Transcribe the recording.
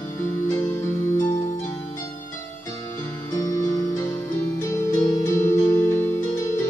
(no speech)